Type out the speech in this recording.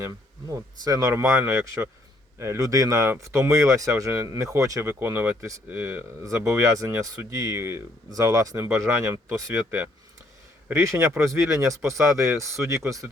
Ну, це нормально, якщо людина втомилася, вже не хоче виконувати зобов'язання судді за власним бажанням, то святе. Рішення про звільнення з посади судді Конституційного.